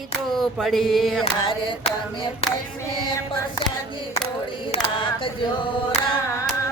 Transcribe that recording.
ચોપડી. હારે તમે પ્રેમે પ્રસાદી થોડી રાખજો રામ.